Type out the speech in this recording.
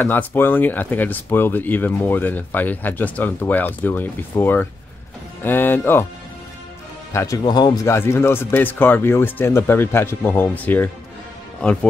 I'm not spoiling it. I think I just spoiled it even more than if I had just done it the way I was doing it before. And, oh, Patrick Mahomes, guys. Even though it's a base card, we always stand up every Patrick Mahomes here. Unfortunately.